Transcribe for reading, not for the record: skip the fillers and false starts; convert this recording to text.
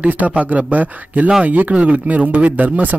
ஆர்டிஸ்ட்டாக பார்க்குறப்ப எல்லா இயக்குநர்களுக்குமே ரொம்பவே தர்ம.